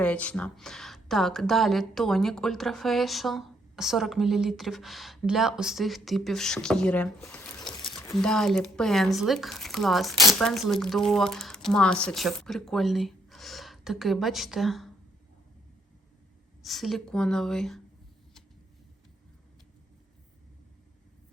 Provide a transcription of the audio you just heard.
Доречна. Так, далі тонік Ultra Facial 40 мл для усіх типів шкіри. Далі пензлик, клас, це пензлик до масочок. Прикольний. Такий, бачите, силіконовий.